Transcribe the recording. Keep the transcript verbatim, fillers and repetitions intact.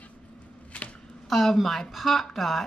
of my pop dot.